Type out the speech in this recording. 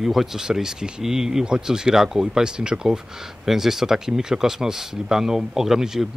I uchodźców syryjskich, i uchodźców z Iraku, i Palestyńczyków, więc jest to taki mikrokosmos Libanu, ogromnie.